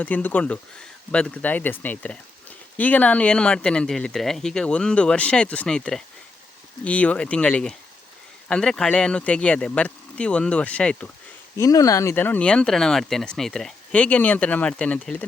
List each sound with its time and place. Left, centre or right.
0.0 s speech: centre